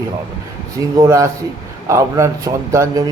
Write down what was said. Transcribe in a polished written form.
হন। সিংহ রাশি, আপনার সন্তানজনিত।